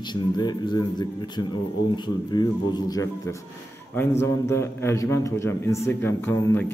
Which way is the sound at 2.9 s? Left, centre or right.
Centre.